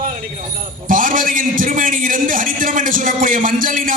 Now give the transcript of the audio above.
பார்வதியின் திருமேனியிலிருந்து ஹரித்திரம் என்று சொல்லக்கூடிய மஞ்சளினால்.